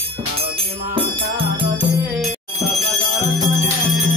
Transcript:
শারদে মা শারদে।